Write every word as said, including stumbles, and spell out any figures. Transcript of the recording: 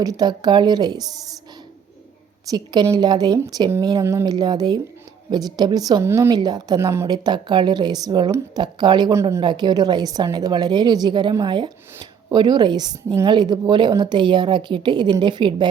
ഒരു തക്കാളി rice, ചിക്കനില്ലാതെയും ചെമ്മീനൊന്നുമില്ലാതെയും vegetables ഒന്നുമില്ലാത്ത നമ്മുടെ തക്കാളി റൈസ്, വെറും തക്കാളി കൊണ്ടുണ്ടാക്കിയ ഒരു റൈസാണിത്. വളരെ രുചികരമായ ഒരു റൈസ്. നിങ്ങൾ ഇതുപോലെ ഒന്ന് തയ്യാറാക്കിയിട്ട് ഇതിന്റെ ഫീഡ്ബാക്ക്.